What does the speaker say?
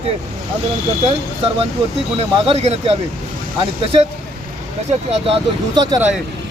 ते आंदोलन करत आहे. सर्वांवरती गुन्हे माघारी घेण्यात यावे आणि तसेच तसेच हा जो हिंसाचार आहे.